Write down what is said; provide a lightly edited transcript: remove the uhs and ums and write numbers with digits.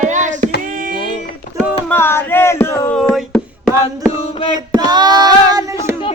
আসি তোমারে লই বান্ধব কান।